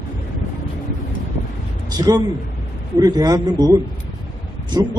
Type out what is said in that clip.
지금 우리 대한민국은 중국